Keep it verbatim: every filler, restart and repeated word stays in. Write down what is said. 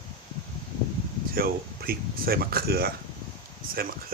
เจียวพริกใส่มะเขือ ใส่มะเขือ